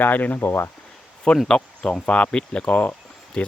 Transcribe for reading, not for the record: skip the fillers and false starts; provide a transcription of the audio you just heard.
ได้เลยนะเพราะว่า ฝนตกท้องฟ้าปิดแล้วก็ที่